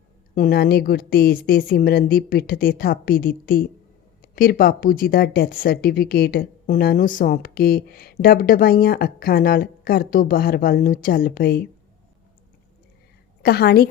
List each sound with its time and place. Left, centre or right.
0.3 s speech: left
13.4 s speech: left